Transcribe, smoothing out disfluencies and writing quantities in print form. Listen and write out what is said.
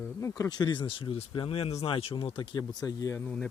Ну, коротше, різне, що люди сприймають. Ну, я не знаю, чи воно так є, бо це є, ну, не.